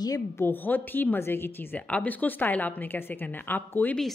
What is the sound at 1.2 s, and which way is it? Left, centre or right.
Speech, left.